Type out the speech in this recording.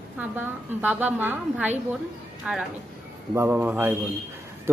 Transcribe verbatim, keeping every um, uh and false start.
বাবা বাবা মা, ভাই বোন আর আমি। বাবা মা, ভাই বোন।